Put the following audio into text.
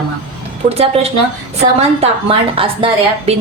पुढचा प्रश्न, समान तापमान असणाऱ्या.